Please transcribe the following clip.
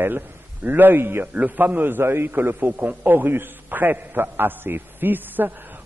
L'œil, le fameux œil que le faucon Horus prête à ses fils.